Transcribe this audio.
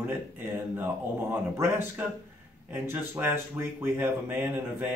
Unit in Omaha, Nebraska. And just last week we have a man in a van.